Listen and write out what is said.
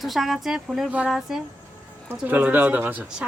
শাক আছে, ফুলের বড়া আছে, কচু চলো দাও দাও, আচ্ছা।